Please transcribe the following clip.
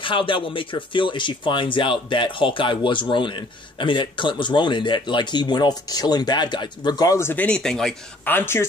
How that will make her feel if she finds out that Hawkeye was Ronin. I mean, that Clint was Ronin, that like he went off killing bad guys, regardless of anything. Like, I'm curious.